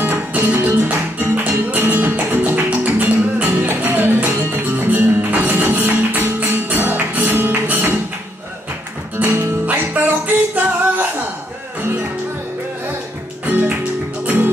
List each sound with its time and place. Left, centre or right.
0.0 s music: right
0.6 s music: right
9.2 s music: right
13.5 s music: right